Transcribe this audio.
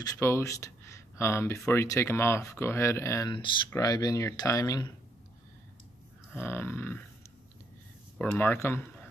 Exposed. Before you take them off, go ahead and scribe in your timing or mark them.